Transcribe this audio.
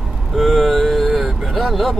Ben là,